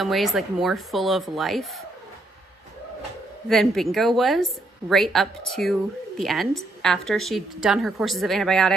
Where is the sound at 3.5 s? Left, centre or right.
Centre.